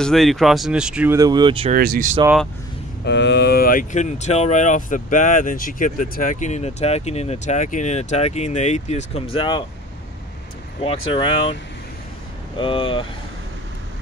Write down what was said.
This lady crossing the street with a wheelchair, as you saw. I couldn't tell right off the bat. Then she kept attacking and attacking and attacking and attacking. The atheist comes out, walks around.